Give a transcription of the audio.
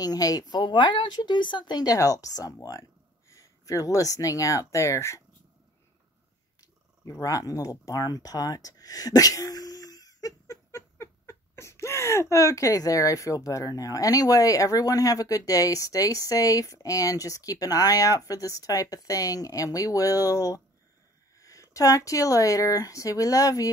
Hateful, why don't you do something to help someone? If you're listening out there, you rotten little barn pot. Okay, there, I feel better now. Anyway, everyone have a good day. Stay safe and just keep an eye out for this type of thing. And we will talk to you later. Say we love you.